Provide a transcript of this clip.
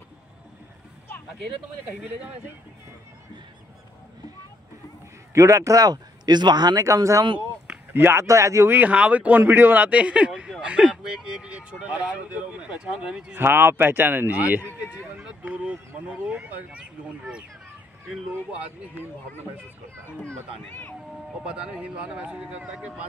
अकेले तो मुझे कहीं भी ले जाओ ऐसे ही। क्यों डॉक्टर साहब, इस बहाने कम से कम याद तो आती होगी, हाँ भाई कौन वीडियो बनाते हैं। अब मैं आपको एक छोटा लेक्चर दे रहा हूँ मैं। पहचान रहनी चाहिए। हाँ पहचान रहनी चाहिए। आदमी के जीवन में दो रोग, मनोरोग और यौन रोग, इन लोगों को आदमी हीन भावना महसूस करता है बताने में, और बताने में हीन भावना महसूस करता है कि।